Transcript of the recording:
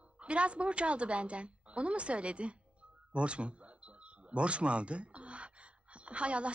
Biraz borç aldı benden. Onu mu söyledi? Borç mu? Borç mu aldı? Ah, hay Allah.